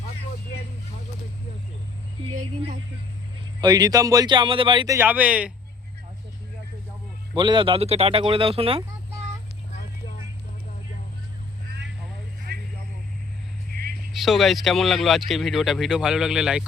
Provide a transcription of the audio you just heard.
দু একদিন থাকবো। ওই রিতম বলছে আমাদের বাড়িতে যাবে। বলে দাও দাদুকে, টাটা করে দাও শোনা। সো গাইজ, কেমন লাগলো আজকে ভিডিওটা? ভিডিও ভালো লাগলে লাইক।